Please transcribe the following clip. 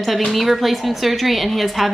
He's having knee replacement surgery and he is having